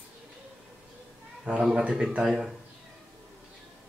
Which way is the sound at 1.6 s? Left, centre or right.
Centre.